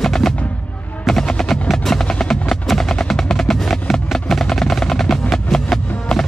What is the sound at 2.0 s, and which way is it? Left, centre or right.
Music, centre.